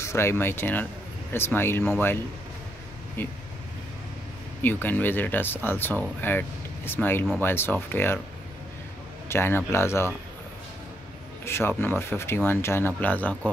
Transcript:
Subscribe my channel Ismail Mobile. You can visit us also at Ismail Mobile Software, China Plaza, shop number 51, China Plaza.